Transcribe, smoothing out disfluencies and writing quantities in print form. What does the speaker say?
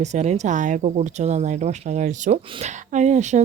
കയറി ചായയൊക്കെ കുടിച്ചു, നന്നായിട്ട് ഭക്ഷണം കഴിച്ചു. അതിനുശേഷം.